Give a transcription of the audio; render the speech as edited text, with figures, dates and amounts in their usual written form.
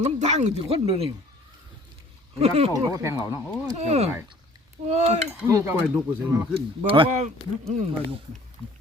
น้ำทางสิคนเดี๋ยวนี้ ยักษ์เข้าเขาก็แทงเหล่าเนาะโอ้ยเจ้าไก่ โอ้ย เขาปล่อยนกไปใส่ขึ้น บอกว่า ปล่อยนก